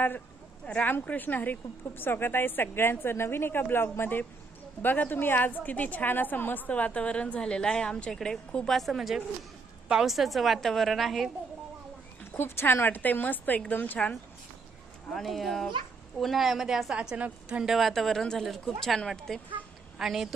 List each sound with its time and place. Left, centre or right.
0.6 s speech: centre
0.9 s a woman's voice: left; by 11.3 s centre
12.4 s a woman's voice: left
15.1 s a woman's voice: centre
17.0 s a woman's voice: right
17.6 s a woman's voice: centre
20.0 s a woman's voice: centre